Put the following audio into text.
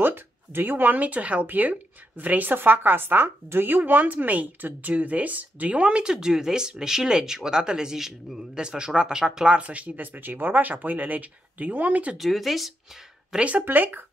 Do you want me to help you? Vrei să fac asta? Do you want me to do this? Do you want me to do this? Le și legi. Odată le zici desfășurat așa clar să știi despre ce e vorba și apoi le legi. Do you want me to do this? Vrei să plec?